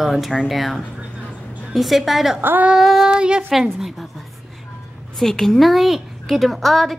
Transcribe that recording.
And turn down. You say bye to all your friends, my bubbles. Say goodnight. Give them all the